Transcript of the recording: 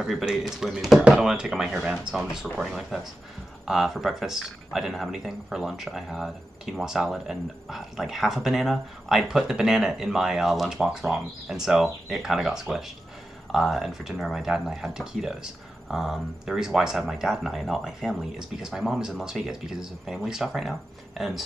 Everybody, it's William here. I don't want to take off my hairband, so I'm just recording like this. For breakfast, I didn't have anything. For lunch, I had quinoa salad and like half a banana. I put the banana in my lunchbox wrong, and so it kind of got squished. And for dinner, my dad and I had taquitos. The reason why I said my dad and I and not my family is because my mom is in Las Vegas because it's family stuff right now. And